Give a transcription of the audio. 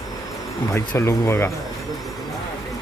भाईचा look बघा.